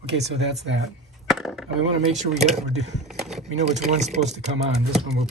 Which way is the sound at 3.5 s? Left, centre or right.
Right.